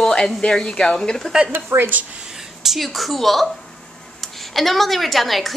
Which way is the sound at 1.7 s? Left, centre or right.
Right.